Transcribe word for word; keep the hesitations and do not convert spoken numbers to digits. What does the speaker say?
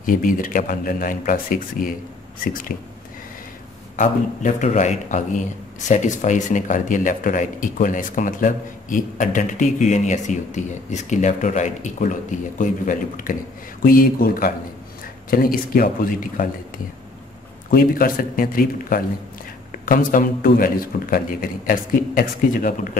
ये भी इधर क्या बन रहा है, nine plus six, ये सिक्सटीन। अब लेफ्ट और राइट आ गई है, सेटिस्फाई इसने कर दिया, लेफ्ट और राइट इक्वल है। इसका मतलब ये आइडेंटिटी इक्वेशन ही ऐसी होती है जिसकी लेफ्ट और राइट इक्वल होती है, कोई भी वैल्यू पुट करें, कोई एक और कर लें, चलें इसकी अपोजिट ही कर लेते हैं, कोई भी कर सकते हैं, थ्री पुट कर लें, कम से come to values put कर लिया करें, एक्स की एक्स की जगह पुट कर।